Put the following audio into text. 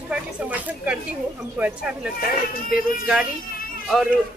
भाजपा के समर्थन करती हूँ, हमको अच्छा भी लगता है, लेकिन बेरोजगारी और।